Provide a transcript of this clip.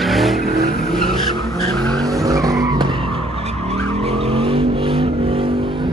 (no speech)